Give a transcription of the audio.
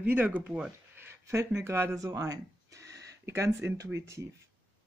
Wiedergeburt. Fällt mir gerade so ein. Ganz intuitiv.